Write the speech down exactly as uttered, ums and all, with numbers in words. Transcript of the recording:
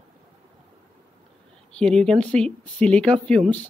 Here you can see silica fumes.